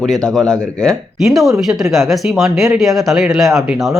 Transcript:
கூடிய தகவலாக இருக்கு. இந்த ஒரு விஷயத்திற்காக சீமான் நேரடியாக தலையிடல அப்படின்னாலும்